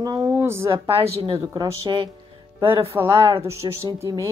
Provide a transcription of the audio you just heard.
Não use a página do crochê para falar dos seus sentimentos.